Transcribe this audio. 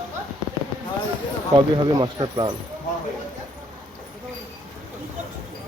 কবে হবে master plan?